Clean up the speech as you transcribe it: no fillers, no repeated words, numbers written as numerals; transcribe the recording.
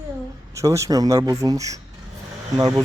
Çalışmıyor, bunlar bozulmuş. Bunlar bozulmuş.